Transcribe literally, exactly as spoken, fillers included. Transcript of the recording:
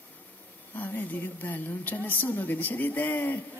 Ah, vedi che bello, non c'è nessuno che dice di te.